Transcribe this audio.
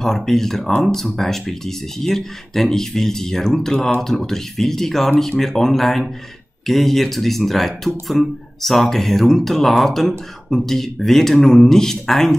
Paar Bilder an, zum Beispiel diese hier, denn ich will die herunterladen oder ich will die gar nicht mehr online. Gehe hier zu diesen drei Tupfern, sage herunterladen und die werden nun nicht